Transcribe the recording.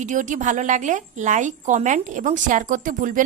ভিডিওটি ভালো লাগলে লাইক, কমেন্ট এবং শেয়ার করতে ভুলবেন।